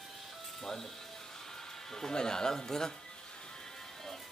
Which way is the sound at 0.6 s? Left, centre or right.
Centre.